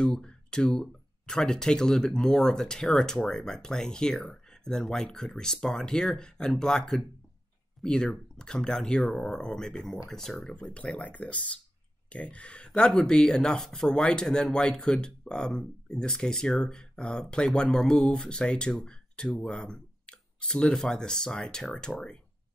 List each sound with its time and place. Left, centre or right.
0.0 s speech: centre